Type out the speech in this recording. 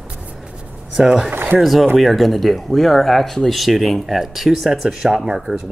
So here's what we are going to do. We are actually shooting at two sets of shot markers.